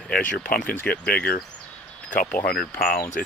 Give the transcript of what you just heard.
As your pumpkins get bigger, a couple hundred pounds,